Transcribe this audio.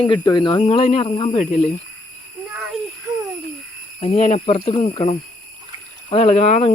കിട്ടുമായിരുന്നു. നിങ്ങളതിന് ഇറങ്ങാൻ പേടിയല്ലേ? അതിന് ഞാൻ അപ്പുറത്തേക്ക് നിൽക്കണം. അത് ഇളകാതെ.